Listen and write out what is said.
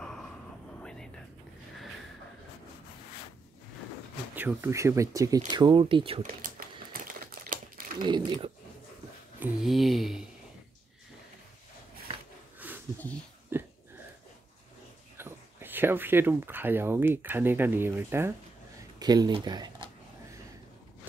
छोटू से बच्चे के छोटी छोटी, ये देखो, ये सबसे तुम खा जाओगी। खाने का नहीं है बेटा, खेलने का है।